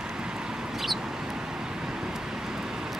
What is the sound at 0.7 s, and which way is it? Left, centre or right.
Vehicle, centre.